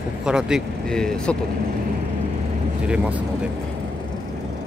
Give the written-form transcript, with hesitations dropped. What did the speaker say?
ここからで、外に出れますので。